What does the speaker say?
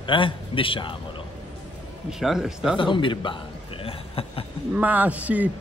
Eh? Diciamolo. Diciamo, è stato un birbante. Ma sì,